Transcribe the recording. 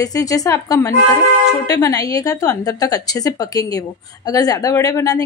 जैसे जैसा आपका मन करे, छोटे बनाइएगा तो अंदर तक अच्छे से पकेंगे वो। अगर ज़्यादा बड़े बना देंगे।